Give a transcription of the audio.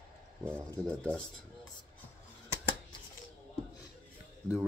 Wow, look at that dust. New.